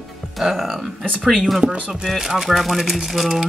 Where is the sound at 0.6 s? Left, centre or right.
Centre.